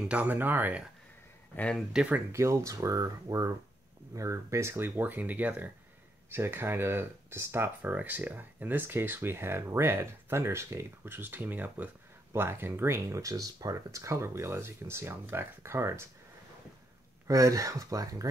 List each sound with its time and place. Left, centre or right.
0.1 s speech: right
1.5 s speech: left
2.3 s speech: right
17.3 s speech: right